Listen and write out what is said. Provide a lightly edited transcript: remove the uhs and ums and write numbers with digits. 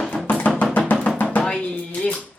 Ay.